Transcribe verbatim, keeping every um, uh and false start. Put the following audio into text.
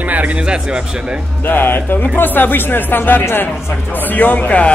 Понимаю, организация вообще, да? Да, это ну просто обычная стандартная съемка.